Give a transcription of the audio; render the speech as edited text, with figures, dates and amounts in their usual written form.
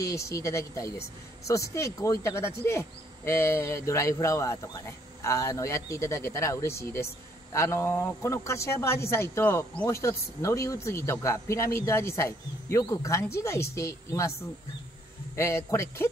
していただきたいです。そしてこういった形で、ドライフラワーとかね、やっていただけたら嬉しいです。このカシワバアジサイともう一つノリウツギとかピラミッドアジサイ、よく勘違いしています。これ結